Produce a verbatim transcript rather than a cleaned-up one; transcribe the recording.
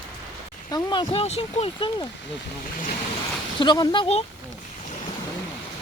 양말 그냥 신고 있을래. 들어간다고?